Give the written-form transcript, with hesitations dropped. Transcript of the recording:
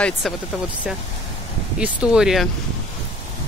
Вот эта вот вся история.